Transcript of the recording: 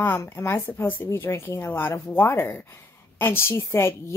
Mom, am I supposed to be drinking a lot of water? And she said,